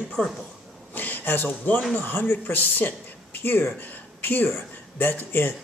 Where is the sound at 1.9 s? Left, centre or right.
Left.